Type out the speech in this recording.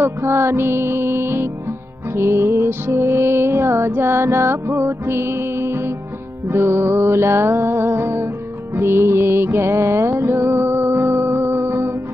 খানিক, কে সে অজানা পথিক দোলা দিয়ে গেল।